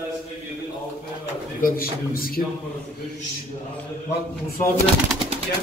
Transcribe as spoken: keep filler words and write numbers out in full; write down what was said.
Bu da dişili miski. Bak Musa abi.